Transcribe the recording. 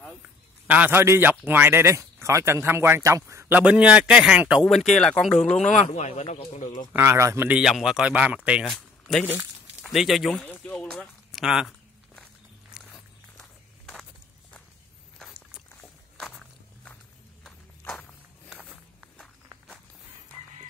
À thôi đi dọc ngoài đây đi, khỏi cần tham quan trong. Là bên cái hàng trụ bên kia là con đường luôn đúng không? Đúng rồi, bên đó còn con đường luôn. À rồi mình đi vòng qua coi ba mặt tiền rồi. Đi đi. Đi cho vui. À.